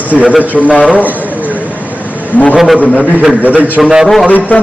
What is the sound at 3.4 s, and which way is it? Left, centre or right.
Speech, right.